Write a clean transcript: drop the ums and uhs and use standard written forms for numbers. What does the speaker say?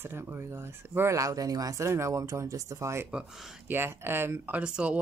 So don't worry, guys. We're allowed anyway, so I don't know why I'm trying to justify it, but yeah, I just thought,